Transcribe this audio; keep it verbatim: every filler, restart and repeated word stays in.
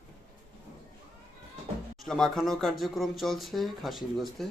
মশলা মাখানো কার্যক্রম চলছে খাসির গোস্তে।